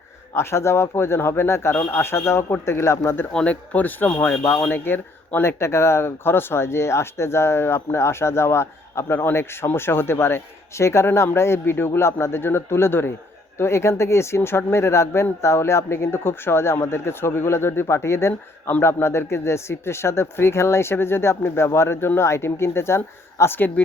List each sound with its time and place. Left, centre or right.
0.3 s speech: left
3.3 s speech: centre